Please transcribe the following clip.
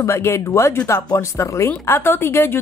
Sebagai 2 juta pound sterling atau 3 juta.